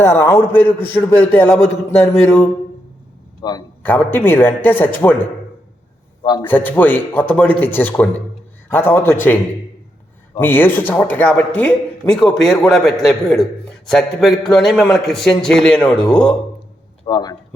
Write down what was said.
ఆ రాముడి పేరు కృష్ణుడి పేరుతో ఎలా బతుకుతున్నారు మీరు? కాబట్టి మీరు వెంటనే చచ్చిపోండి. చచ్చిపోయి కొత్త బాడీ తెచ్చేసుకోండి, ఆ తర్వాత వచ్చేయండి. మీ యేసు చవట కాబట్టి మీకు పేరు కూడా పెట్టలేకపోయాడు. సర్టిఫికెట్లోనే మిమ్మల్ని క్రిస్టియన్ చేయలేనోడు.